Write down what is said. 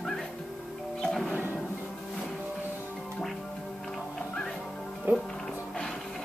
Oh.